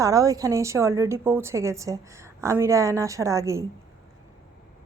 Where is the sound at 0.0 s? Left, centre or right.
Centre.